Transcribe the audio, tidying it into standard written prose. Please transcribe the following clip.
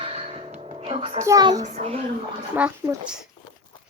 Yoksa Gel. Sarımı salarım orada. Mahmut.